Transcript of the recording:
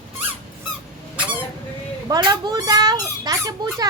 বলো বু দাও, দাকে বুচা।